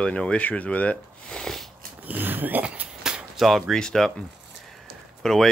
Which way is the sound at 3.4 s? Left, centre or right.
Centre.